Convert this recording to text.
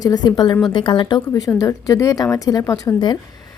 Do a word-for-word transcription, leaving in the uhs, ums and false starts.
ছিল সিম্পলের মধ্যে, কালারটাও খুবই সুন্দর, যদিও এটা আমার ছেলের পছন্দের।